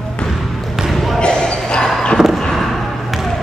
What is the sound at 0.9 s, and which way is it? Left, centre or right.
Basketball bounce, centre.